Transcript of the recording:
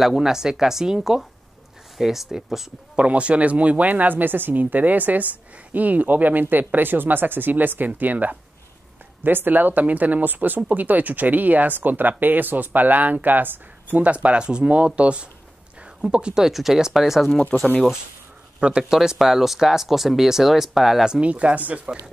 Laguna Seca 5. Pues promociones muy buenas, meses sin intereses y obviamente precios más accesibles que en tienda. De este lado también tenemos pues un poquito de chucherías, contrapesos, palancas, fundas para sus motos, un poquito de chucherías para esas motos, amigos. Protectores para los cascos, embellecedores para las micas.